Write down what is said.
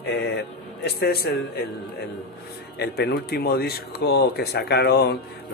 Este es el penúltimo disco que sacaron.